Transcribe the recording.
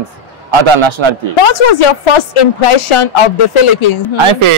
Other nationality. What was your first impression of the Philippines? I feel